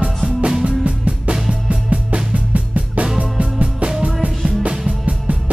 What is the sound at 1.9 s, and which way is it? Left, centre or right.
Music, right.